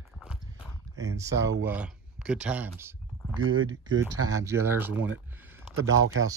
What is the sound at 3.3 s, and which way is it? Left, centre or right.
Speech, right.